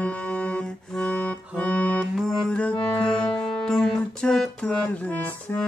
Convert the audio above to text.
हम मूरख तुम चतुर।